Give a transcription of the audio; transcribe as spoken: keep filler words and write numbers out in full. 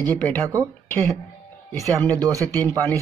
जी पेठा को इसे हमने दो से तीन पानी।